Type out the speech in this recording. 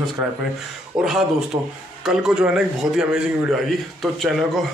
Subscribe करें। और हाँ दोस्तों, कल को जो है ना एक बहुत ही अमेजिंग वीडियो आएगी, तो चैनल को।